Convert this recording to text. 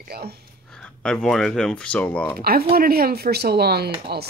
Go. I've wanted him for so long. I've wanted him for so long also.